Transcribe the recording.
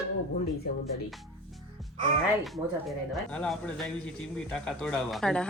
બહુ ભૂંડી છે ઉંદરડી. હાલ મોજા પહેરાઈ દો. હાલો, આપણે જઈએ છીએ ચીંબી ટાંકા તોડાવવા.